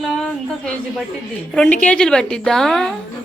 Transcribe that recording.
ఇంకా కేజీ పట్టిద్ది. 2 కేజీలు పట్టిద్దా?